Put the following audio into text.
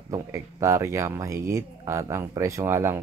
3 ektarya mahigit at ang presyo nga lang.